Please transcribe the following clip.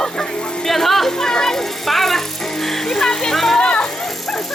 เปลี่ยนเถอะ ป้ามา พี่ปาเปลี่ยนตัว